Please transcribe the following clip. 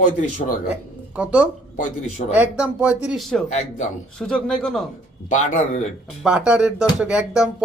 3500 টাকা। কত? 3500 টাকা। একদম 3500? একদম। সুযোগ নেই কোনো? Butter rate. Butter rate দর্শক, একদম।